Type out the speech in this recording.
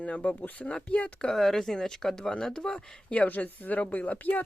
Бабусина п'ятка, резиночка 2 на 2. Я вже зробила п'ятку.